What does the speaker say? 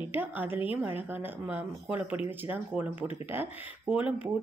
அதுலேயும் அழகான கோலப்பொடி வச்சு தான் கோலம் போட்டுக்கிட்டேன். கோலம் போட்டு.